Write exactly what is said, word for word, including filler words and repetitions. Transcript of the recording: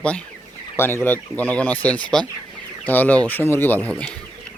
পায়, পানিগুলো ঘন ঘন চেঞ্জ পায়, তাহলে অবশ্যই মুরগি ভালো হবে।